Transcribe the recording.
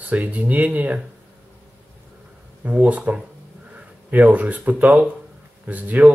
Соединение воском. Я уже испытал, сделал.